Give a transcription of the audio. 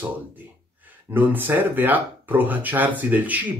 Soldi, non serve a procacciarsi del cibo.